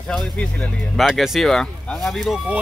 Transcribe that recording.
Demasiado difícil, Elías. Va que sí, va. Han habido goles.